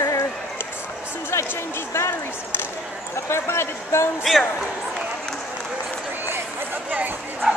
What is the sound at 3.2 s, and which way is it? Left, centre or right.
Speech, left.